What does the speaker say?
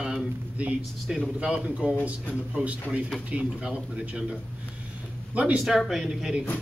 On the Sustainable Development Goals and the post-2015 Development Agenda. Let me start by indicating who